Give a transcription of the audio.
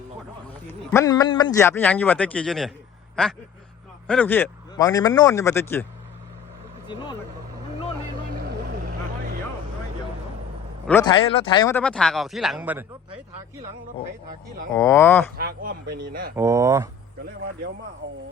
มันเหยียบอีหยังอยู่บ่ตะกี้อยู่นี่ฮะเฮ้ยลูกพี่บางนี่มันโน่นอยู่บ่ตะกี้ สิโน่นมันโน่นนี่โน่นนี่ รถไถเขาจะมาถากออกที่หลังบ่นี่ รถไถถากที่หลังรถไถถากที่หลัง โอ้ ถากอ้อมไปนี่นะ โอ้ ก็เลยว่าเดี๋ยวมาเอา